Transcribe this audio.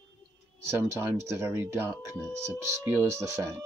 Sometimes the very darkness obscures the fact.